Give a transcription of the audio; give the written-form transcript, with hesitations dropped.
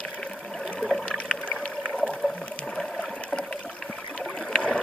(no speech)